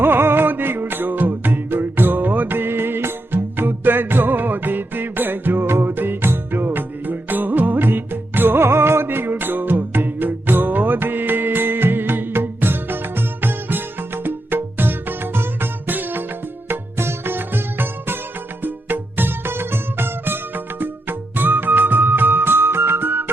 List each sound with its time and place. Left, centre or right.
0.0 s music: right
16.6 s music: right